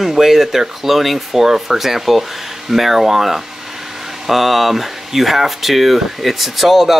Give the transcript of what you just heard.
Way that they're cloning for example, marijuana. You have to, it's all about